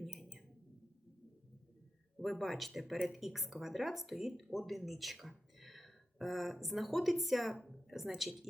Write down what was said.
Ви бачите, перед х квадрат стоїть одиничка. Знаходиться, значить,